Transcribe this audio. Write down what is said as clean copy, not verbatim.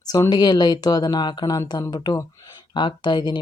ಸೊಂಡಿಗೆ ಎಲ್ಲ ಇತ್ತು, ಅದನ್ನು ಹಾಕೋಣ ಅಂತ ಅಂದ್ಬಿಟ್ಟು ಹಾಕ್ತಾಯಿದ್ದೀನಿ.